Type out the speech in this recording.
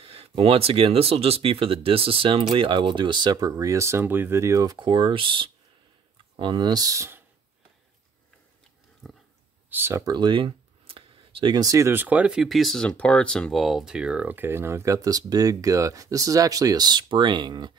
But once again, this will just be for the disassembly. I will do a separate reassembly video, of course, on this separately. So you can see there's quite a few pieces and parts involved here. Okay, now we've got this big, this is actually a spring.